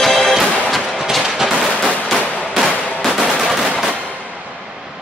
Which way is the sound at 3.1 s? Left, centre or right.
Centre.